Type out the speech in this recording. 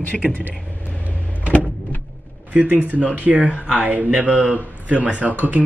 Chicken today. A few things to note here. I never filmed myself cooking.